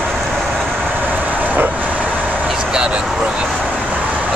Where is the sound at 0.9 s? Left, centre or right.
Right.